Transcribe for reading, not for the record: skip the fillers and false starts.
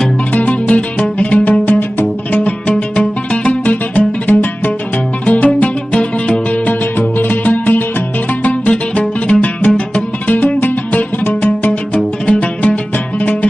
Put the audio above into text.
(no speech)